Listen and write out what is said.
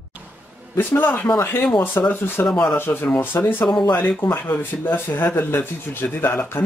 بسم الله الرحمن الرحيم، والصلاة والسلام على أشرف المرسلين. سلام الله عليكم أحبابي في الله في هذا الفيديو الجديد على قناة.